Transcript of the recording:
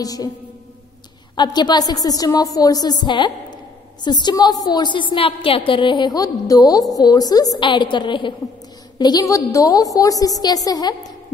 लीजिए आपके पास एक system of forces है। System of forces में आप क्या कर रहे हो, दो फोर्सेस ऐड कर रहे हो, लेकिन वो दो फोर्सेस कैसे हैं?